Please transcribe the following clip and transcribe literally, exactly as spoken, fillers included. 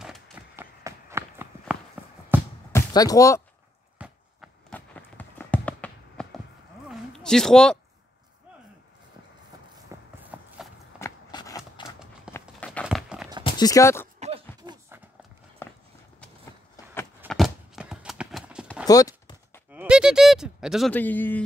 cinq trois. six trois. six quatre. Faute. Tut, tut, tut. Attention,